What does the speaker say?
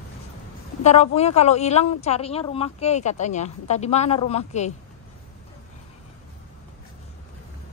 Ntar opungnya kalau hilang carinya rumah Kei katanya. Entah di mana rumah Kei.